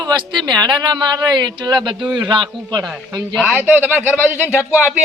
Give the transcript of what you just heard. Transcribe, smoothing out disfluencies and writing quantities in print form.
વસ્તી મેળા ના મારે એટલે બધું રાખવું પડે, સમજ્યા? હા, એ તો તમારા ઘર બાજુ જઈને ઠપકો આપી.